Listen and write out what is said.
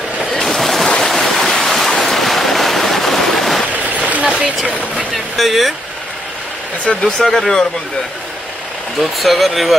ना पीछे। ये इसे दूधसागर रिवर बोलते हैं। दूधसागर रिवर।